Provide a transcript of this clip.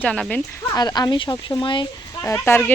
জানাবেন। আর আমি সব সময় টার্গেট।